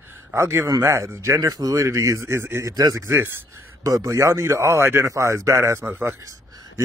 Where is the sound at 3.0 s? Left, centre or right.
Right.